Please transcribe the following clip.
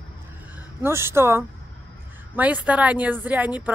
Ну что, мои старания зря не